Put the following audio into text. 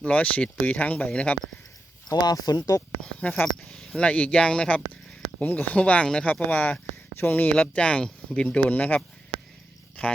รอฉีดปุ๋ยทางใบนะครับ เพราะว่าฝนตกนะครับ และอีกอย่างนะครับ ผมก็ว่างนะครับ เพราะว่าช่วงนี้รับจ้างบินโดรนนะครับ ขาย